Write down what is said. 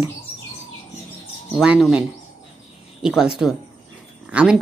One woman equals to how many?